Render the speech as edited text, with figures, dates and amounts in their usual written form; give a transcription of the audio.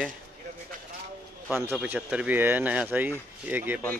575 भी है नया सही, एक ये 5।